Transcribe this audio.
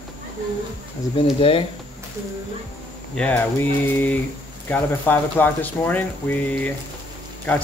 Has it been a day? Yeah, we got up at 5 o'clock this morning. We got